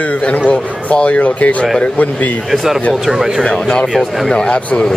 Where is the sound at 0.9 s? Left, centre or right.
Left.